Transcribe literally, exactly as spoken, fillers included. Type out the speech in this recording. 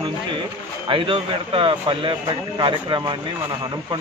నుంచి ఐదో విడత పల్లె ప్రగతి కార్యక్రమాన్ని మన హనుమకొండ.